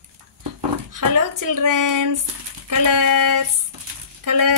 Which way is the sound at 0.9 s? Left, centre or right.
Right.